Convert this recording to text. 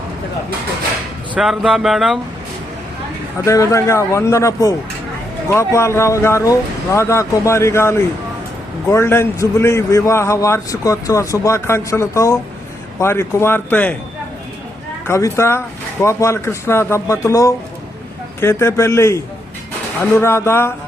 Sharada madam, అదేవిధంగా వందనపు గోపాలరావు గారు, రాధాకుమారి గారి గోల్డెన్ జూబ్లీ వివాహ వార్షికోత్సవ శుభాకాంక్షలతో వారి కుమార్తె కవిత గోపాలకృష్ణ దంపతులు, కేతేపల్లి అనురాధ.